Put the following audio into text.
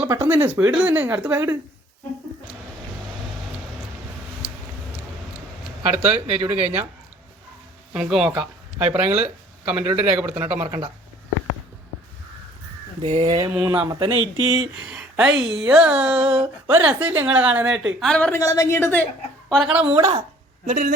പെട്ടെന്ന് തന്നെ സ്പീഡിൽ തന്നെ അടുത്ത ബാഗ്. അടുത്ത നൈറ്റ് കൂടി കഴിഞ്ഞാൽ നമുക്ക് നോക്കാം. അഭിപ്രായങ്ങൾ കമൻറ്റിലൂടെ രേഖപ്പെടുത്തണം കേട്ടോ, മറക്കണ്ട. ദേ മൂന്നാമത്തെ നൈറ്റി. അയ്യോ, ഒരു രസമില്ല നിങ്ങളെ കാണാനായിട്ട്. ആരെ പറഞ്ഞു നിങ്ങളെ ഭംഗിയെടുത്ത് ഒലക്കട മൂടാ. എന്നിട്ട്.